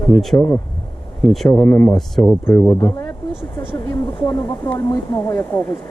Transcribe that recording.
Нічого? Нічого нема з цього приводу. Але пишеться, що він виконував роль митного якогось.